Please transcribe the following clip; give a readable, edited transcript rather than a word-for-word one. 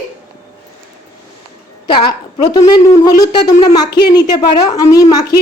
তা প্রথমে নুন হলুদটা তোমরা মাখিয়ে নিতে পারো, আমি মাখিয়ে।